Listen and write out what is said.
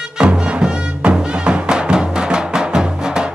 (no speech)